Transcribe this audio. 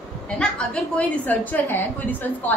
है ना। अगर कोई रिसर्चर है, कोई रिसर्च।